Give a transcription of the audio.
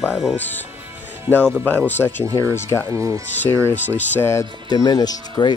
Bibles. Now, the Bible section here has gotten seriously sad, diminished greatly.